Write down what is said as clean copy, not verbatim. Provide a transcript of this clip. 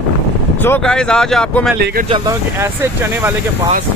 So guys, आज आपको मैं लेकर चलता हूँ कि ऐसे चने वाले के पास।